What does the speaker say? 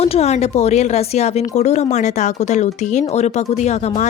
3 ஆண்டு போரில் ரஷ்யாவின் கொடூரமான தாக்குதல் உத்தியின் ஒரு பகுதியாக.